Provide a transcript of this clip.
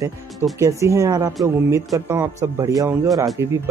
तो कैसी हैं यार आप लोग? उम्मीद करता हूँ आप सब बढ़िया होंगे और आगे भी।